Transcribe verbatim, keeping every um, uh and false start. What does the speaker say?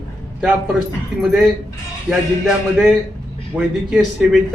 त्या परिस्थितीमध्ये या जिल्ह्यामध्ये वैद्यकीय सेवेचा.